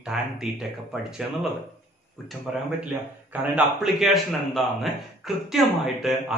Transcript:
Tan theta ഒക്കെ പഠിച്ചതെന്നുള്ളത്. കുറ്റം പറയാൻ പറ്റില്ല, കാരണം അതിന്റെ അപ്ലിക്കേഷൻ എന്താന്ന് കൃത്യമായിട്ട്.